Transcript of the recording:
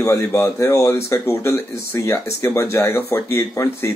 वाली बात है। और इसका टोटल इसके बाद जाएगा 48.3।